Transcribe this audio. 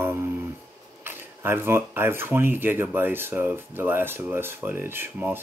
I have 20 gigabytes of The Last of Us footage,